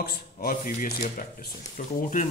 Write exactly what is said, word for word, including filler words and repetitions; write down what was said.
और previous year practice set. तो total.